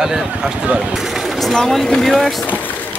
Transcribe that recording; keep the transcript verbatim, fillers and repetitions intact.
তাহলে আসতে পারবেন। আসসালামু আলাইকুম ভিউয়ার্স।